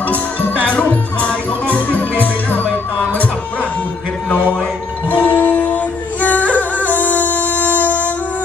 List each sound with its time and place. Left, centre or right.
0.7 s music: left
5.1 s music: left